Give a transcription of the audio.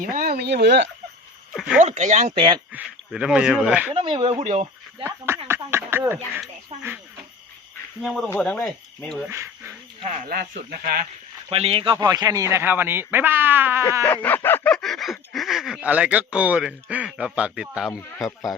มาไม่เบื่อ รถกระยางแตก เป็นน้ำเมียเบอร์ เป็นน้ำไม่เบื่อผู้เดียว เดี๋ยวก็มานั่งฟังอยู่ เออ ย่างแต่ฟังนี่ ยังไม่ต้องโทษดังเลยไม่เบื่อ ค่ะล่าสุดนะคะ วันนี้ก็พอแค่นี้นะคะ วันนี้ บ๊ายบาย อะไรก็กูเนี่ยเราฝากติดตามครับฝาก